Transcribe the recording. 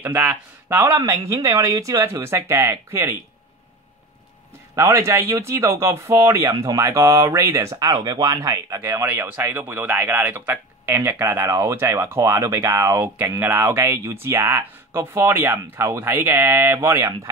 得唔得啊？嗱，好啦，明顯地我哋要知道一條式嘅 clearly。嗱，我哋就係要知道個 volume 同埋個 radius r 嘅關係。嗱，其實我哋由細都背到大㗎啦，你讀得 M1㗎啦，大佬，即係話 core 都比較勁㗎啦。OK，要知啊，個 volume 球體嘅 volume。